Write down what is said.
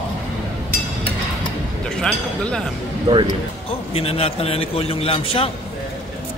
The shank of the lamb. Dory. Oh, binanatan na ni Nicole yung lamb shank.